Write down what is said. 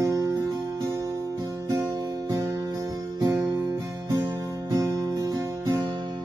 (no speech)